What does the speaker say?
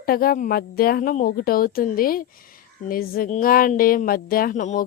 కరెక్ట్గా మధ్యాహ్నం 1 అవుతుంది. నిజంగా అండి, మధ్యాహ్నం.